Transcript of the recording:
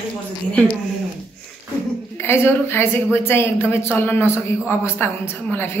गाइजहरू खाइसकेपछि चाहिँ एकदमै चल्न नसकेको अवस्था हुन्छ मलाई।